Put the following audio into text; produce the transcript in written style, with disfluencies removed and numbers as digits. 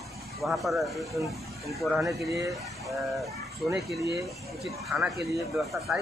वहाँ पर उनको रहने के लिए, सोने के लिए, उचित खाना के लिए व्यवस्था सारी।